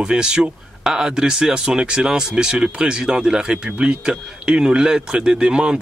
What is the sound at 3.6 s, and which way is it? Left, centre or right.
Speech, right.